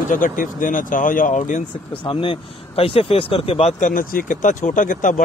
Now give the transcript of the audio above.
कुछ अगर टिप्स देना चाहो या ऑडियंस के सामने कैसे फेस करके बात करना चाहिए, कितना छोटा कितना बड़ा।